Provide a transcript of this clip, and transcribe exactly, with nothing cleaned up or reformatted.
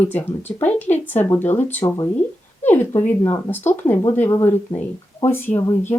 Витягнуті петлі, це буде лицьовий, ну і відповідно наступний буде виворітний. Ось я.